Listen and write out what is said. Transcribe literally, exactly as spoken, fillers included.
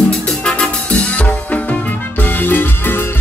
(no speech)